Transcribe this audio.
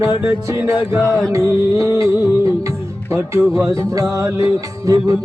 నడచిన గాని, పట్టు వస్త్రాలు నీవు.